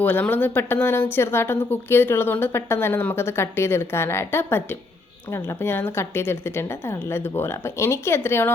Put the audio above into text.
നമ്മളൊന്ന് പെട്ടെന്ന് തന്നെ ഒന്ന് ചെറുതായിട്ടൊന്ന് കുക്ക് ചെയ്തിട്ടുള്ളത് കൊണ്ട് പെട്ടെന്ന് തന്നെ നമുക്കത് കട്ട് ചെയ്തെടുക്കാനായിട്ട് പറ്റും. കണ്ടല്ലോ. അപ്പോൾ ഞാനൊന്ന് കട്ട് ചെയ്തെടുത്തിട്ടുണ്ട്. കണ്ടല്ലോ ഇതുപോലെ. അപ്പോൾ എനിക്ക് എത്രയാണോ